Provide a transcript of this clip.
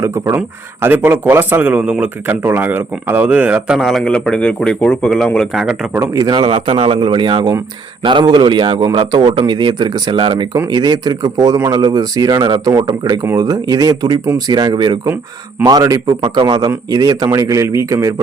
தடுக்கப்படும். அதே போல் கொலஸ்ட்ரால்கள் வந்து உங்களுக்கு கண்ட்ரோலாக இருக்கும். அதாவது ரத்த நாளங்களில் படிந்திருக்கக்கூடிய கொழுப்புகள்லாம் உங்களுக்கு அகற்றப்படும். இதனால் ரத்த நாளங்கள் வழியாகும், நரம்புகள் வழியாகும் ரத்த ஓட்டம் இதயத்திற்கு செல்ல ஆரம்பிக்கும். இதயத்திற்கு போதுமான அளவு சீரான ரத்த ஓட்டம் கிடைக்கும் பொழுது இதய துடிப்பும் சீராகவே இருக்கும். மாரடைப்பு, பக்கவாதம், இதய தமனிகளில் வீக்கம்.